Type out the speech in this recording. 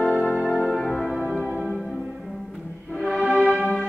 (no speech)